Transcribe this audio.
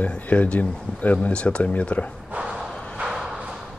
и 1,1 метра.